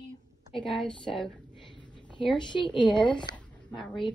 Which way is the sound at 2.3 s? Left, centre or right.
Centre.